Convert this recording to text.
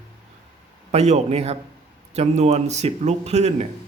ประโยคนี้ครับจำนวน 10 ลูกคลื่นเนี่ย